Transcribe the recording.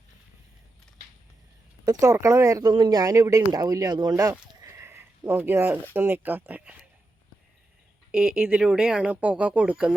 തുറക്കണ നേരത്തൊന്നും ഞാനിവിടെ ഉണ്ടാവില്ല, അതുകൊണ്ടാണ് നോക്കി നിൽക്കാത്ത. ഇതിലൂടെയാണ് പുക കൊടുക്കുന്നത്.